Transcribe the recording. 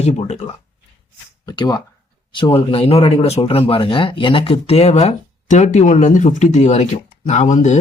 போட்டுக்கலாம். ஓகேவா? ஸோ உங்களுக்கு நான் இன்னொரு அடி கூட சொல்கிறேன் பாருங்கள். எனக்கு தேவை 31லேருந்து 53 வரைக்கும். நான் வந்து